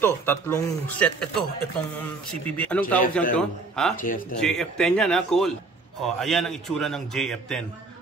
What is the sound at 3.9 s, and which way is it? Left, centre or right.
Speech, left.